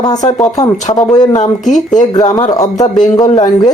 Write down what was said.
ভাষায় প্রথম ছাপা বইয়ের নাম কি? A Grammar of the Bengal Language.